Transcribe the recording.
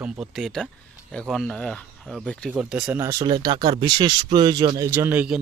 সম্পত্তি এটা এখন বিক্রি করতেছে না, আসলে টাকার বিশেষ প্রয়োজন, এই জন্যই।